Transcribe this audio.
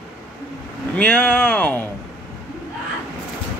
Meow.